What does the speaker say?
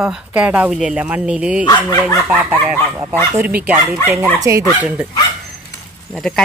കേടാവില്ലല്ലോ, മണ്ണിൽ ഇരുന്ന് കഴിഞ്ഞാൽ പാട്ട കേടാവും. അപ്പോൾ തുരുമ്പിക്കാണ്ടിരിക്കാൻ ഇങ്ങനെ ചെയ്തിട്ടുണ്ട്. എന്നിട്ട്.